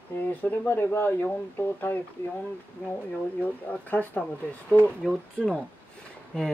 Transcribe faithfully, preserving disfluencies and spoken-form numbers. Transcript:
えー、それまではよん灯タイプ、よん、よん、よん、カスタムですとよっつの、え